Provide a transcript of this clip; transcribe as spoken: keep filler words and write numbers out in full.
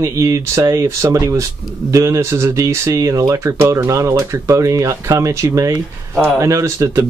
That you'd say if somebody was doing this as a D C, an electric boat or non-electric boat, any comments you made? Uh, I noticed that the